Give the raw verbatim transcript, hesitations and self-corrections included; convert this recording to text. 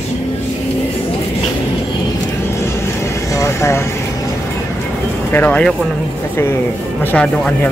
So, tayo. Pero ayoko nun kasi masyadong unhealthy.